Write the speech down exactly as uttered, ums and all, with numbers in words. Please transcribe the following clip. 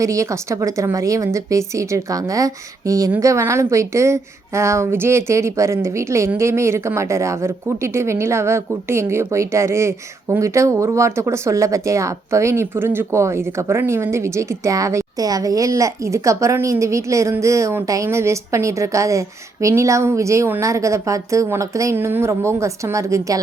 காவேரியை கஷ்டப்படுத்துகிற மாதிரியே வந்து பேசிகிட்டு இருக்காங்க. நீ எங்கே வேணாலும் போயிட்டு விஜயை தேடிப்பார், இந்த வீட்டில் எங்கேயுமே இருக்க மாட்டார். அவர் கூட்டிகிட்டு வெண்ணிலாவை கூப்பிட்டு எங்கேயோ போயிட்டாரு. உங்ககிட்ட ஒரு வார்த்தை கூட சொல்ல பார்த்தியா? அப்போவே நீ புரிஞ்சுக்கோ, இதுக்கப்புறம் நீ வந்து விஜய்க்கு தேவை தேவையே இல்லை. இதுக்கப்புறம் நீ இந்த வீட்டில் இருந்து உன் டைமை வேஸ்ட் பண்ணிகிட்டு இருக்காத. வெண்ணிலாவும் விஜயும் ஒன்றா இருக்கிறத பார்த்து உனக்கு தான் இன்னமும் ரொம்பவும் கஷ்டமாக இருக்குது. கிள.